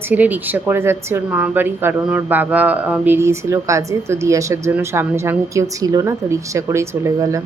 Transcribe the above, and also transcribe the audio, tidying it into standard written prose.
ছেলে রিক্সা করে যাচ্ছে ওর মা বাড়ি, কারণ ওর বাবা বেরিয়েছিল কাজে, তো দিয়ে আসার জন্য সামনাসামনি কেউ ছিল না, তো রিক্সা করেই চলে গেলাম।